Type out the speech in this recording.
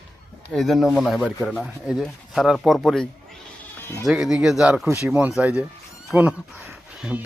এই জন্য মনে হয় বাইর করে না। এই যে ছাড়ার পরপরই যেদিকে যার খুশি মন চাই, যে কোনো।